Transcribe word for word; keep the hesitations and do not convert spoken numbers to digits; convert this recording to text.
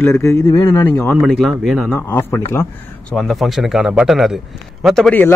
இருக்குது. இது வேணும்னா நீங்கள் ஆன் பண்ணிக்கலாம், வேணாம்னா ஆஃப் பண்ணிக்கலாம். ஸோ அந்த ஃபங்க்ஷனுக்கான பட்டன் அது. மற்றபடி எல்லா